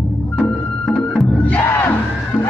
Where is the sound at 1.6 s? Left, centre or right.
Left.